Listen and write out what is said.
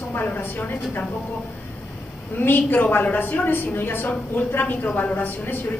Son valoraciones ni tampoco microvaloraciones, sino ya son ultra microvaloraciones y ahorita.